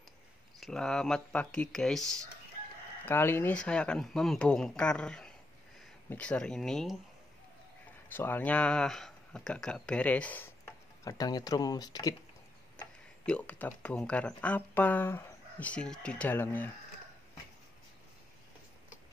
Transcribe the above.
Selamat pagi guys. Kali ini saya akan membongkar mixer ini. Soalnya agak-agak beres, kadang nyetrum sedikit. Yuk kita bongkar apa isi di dalamnya.